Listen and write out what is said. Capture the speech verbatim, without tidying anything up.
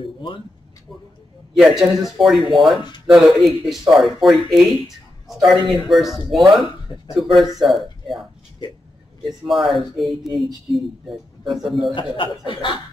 One. Yeah, Genesis forty-one. No, no, eight, eight, sorry, forty-eight, starting in verse one to verse seven. Yeah. Okay. It's my A D H D that doesn't know.